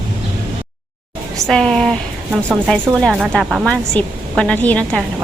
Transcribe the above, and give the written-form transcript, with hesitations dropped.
แช่น้ำส้มสายชูแล้วเนาะจ้ะประมาณ10กว่านาทีเนาะจ้ะ